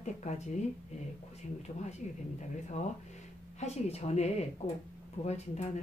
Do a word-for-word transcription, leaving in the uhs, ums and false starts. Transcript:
때까지 예, 고생을 좀 하시게 됩니다. 그래서 하시기 전에 꼭 모발 진단을.